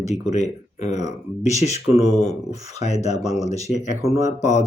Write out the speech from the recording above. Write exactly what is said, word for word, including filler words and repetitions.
করে বিশেষ কোনো ফায়দা বাংলাদেশে এখনও আর পাওয়া।